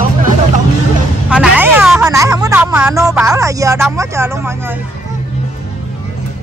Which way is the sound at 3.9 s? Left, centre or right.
Centre.